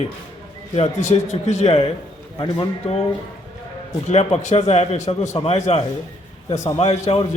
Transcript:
ते अतिशय चुकीची आहे आणि म्हणून तो कुठल्या पक्षाचा आहे यापेक्षा तो समाजाचा आहे. त्या समाजाच्यावर.